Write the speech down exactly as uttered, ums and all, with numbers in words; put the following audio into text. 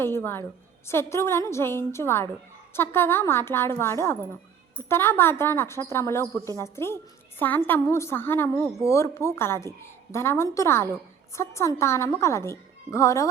చేయువాడు, శత్రువులను జయించువాడు, చక్కగా మాట్లాడువాడు అగును. ఉత్తరాభాద్ర నక్షత్రములో పుట్టిన స్త్రీ శాంతము, సహనము, ఓర్పు కలది, ధనవంతురాలు, సత్సంతానము కలది, గౌరవ.